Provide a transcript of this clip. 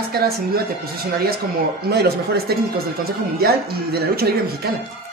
Máscara, sin duda te posicionarías como uno de los mejores técnicos del Consejo Mundial y de la lucha libre mexicana.